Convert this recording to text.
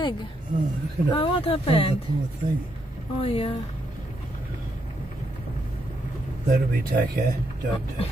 Oh, look at it. Oh, what happened? Oh, the poor thing. Oh, yeah. That'll be take her. Don't.